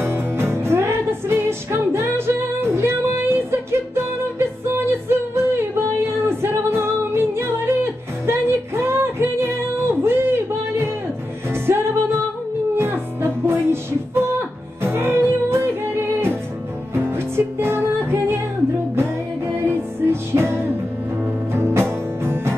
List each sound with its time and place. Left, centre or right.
0.0 s music: right
19.4 s music: right